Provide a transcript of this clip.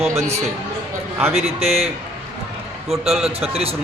બનશે. આવી રીતે ટોટલ 36.